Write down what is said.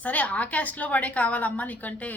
సరే ఆ క్యాస్ట్లో వాడే కావాలమ్మా నీకంటే.